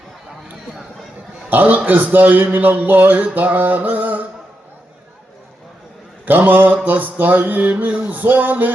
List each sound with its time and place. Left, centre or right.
1.5 s a man's voice: right
6.2 s a man's voice: right